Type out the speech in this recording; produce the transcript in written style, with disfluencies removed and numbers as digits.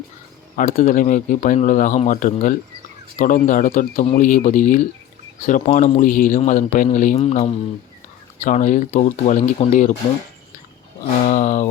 அடுத்த தலைமுறைக்கு பயனுள்ளதாக மாற்றுங்கள். தொடர்ந்து அடுத்தடுத்த மூலிகை பதிவில் சிறப்பான மூலிகையிலும் அதன் பயன்களையும் நாம் சேனலில் தொகுத்து வழங்கி கொண்டே இருப்போம்.